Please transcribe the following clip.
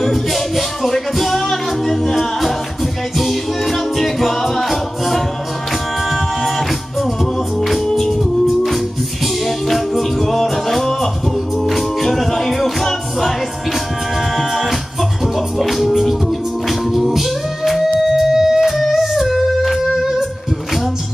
それがどうなってんだ。世界地図だって変わったよ。冷えた心と体にファンサイズ。感じ。